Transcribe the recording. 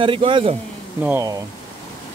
¿Es rico eso? No.